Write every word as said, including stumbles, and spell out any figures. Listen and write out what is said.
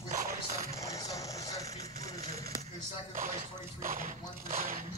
With twenty-seven point seven percent. Pete Buttigieg in second place, twenty-three point one percent.